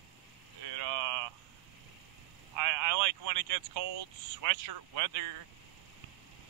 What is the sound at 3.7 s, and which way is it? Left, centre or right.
Speech, right.